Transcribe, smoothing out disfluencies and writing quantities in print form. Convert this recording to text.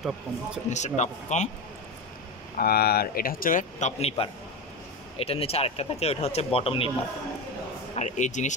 Top কম। জিনিসটা top কম। আর এটা হচ্ছে টপ নিপার, এটার নিচে আরেকটা থাকে, ওটা হচ্ছে বটম নিপার। আর এই জিনিস।